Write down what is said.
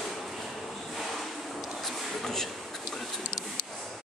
Выключи. Сколько реакции.